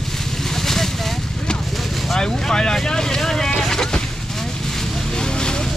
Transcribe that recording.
来500来。